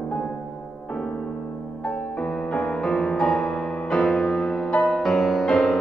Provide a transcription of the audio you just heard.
(no speech)